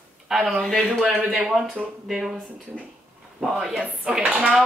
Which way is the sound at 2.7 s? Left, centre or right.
Left.